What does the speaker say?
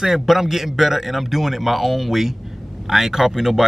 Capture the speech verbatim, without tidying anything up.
Saying? But I'm getting better and I'm doing it my own way. I ain't copying nobody.